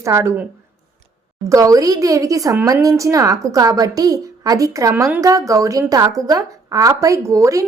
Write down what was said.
గౌరీదేవికి సంబంధించిన ఆకు కాబట్టి అది క్రమంగా గౌరింటాకుగా, ఆపై.